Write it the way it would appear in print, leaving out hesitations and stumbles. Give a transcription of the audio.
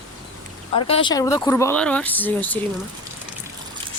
Arkadaşlar, burada kurbağalar var. Size göstereyim hemen.